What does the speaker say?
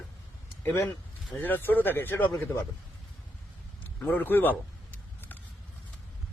Even যেটা ছোট থাকে সেটাও আপনি খেতে পারবেন। মোটামুটি খুবই ভালো।